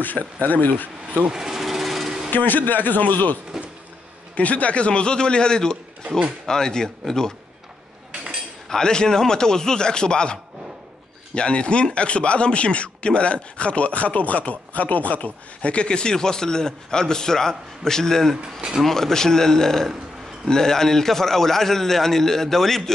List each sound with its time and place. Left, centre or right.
0.4 s a man's voice: left
1.3 s vehicle: centre
2.3 s a man's voice: left
3.6 s a sound: centre
4.4 s speech: left; by 5.8 s centre
6.0 s speech: right
6.4 s a man's voice: centre
8.6 s a man's voice: centre